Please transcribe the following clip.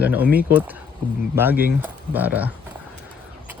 Na umikot, baging para.